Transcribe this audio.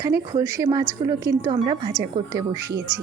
এখানে খলসে মাছগুলো কিন্তু আমরা ভাজা করতে বসিয়েছি।